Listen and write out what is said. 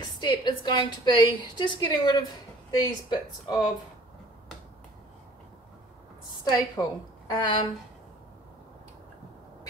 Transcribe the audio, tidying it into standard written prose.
Next step is going to be just getting rid of these bits of staple.